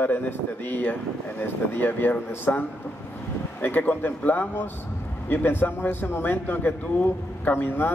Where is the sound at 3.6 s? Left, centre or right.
Left.